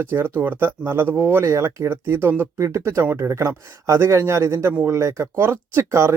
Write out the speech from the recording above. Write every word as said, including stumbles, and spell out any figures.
ചേർത്ത് കൊടുത്ത് നല്ലതുപോലെ ഇളക്കിയെടുത്ത് ഇതൊന്ന് പിടിപ്പിച്ച് അങ്ങോട്ട് എടുക്കണം. അത് കഴിഞ്ഞാൽ ഇതിന്റെ മുകളിലേക്ക് കുറച്ച് കറി.